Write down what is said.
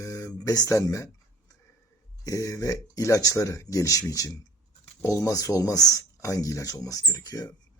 Beslenme ve ilaçları gelişimi için olmazsa olmaz hangi ilaç olması gerekiyor?